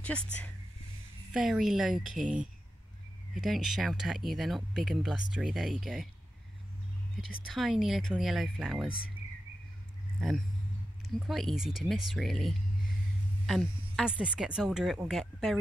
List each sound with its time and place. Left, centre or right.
1.3 s speech: centre
3.3 s speech: centre
7.2 s speech: left
7.5 s speech: centre
11.2 s speech: centre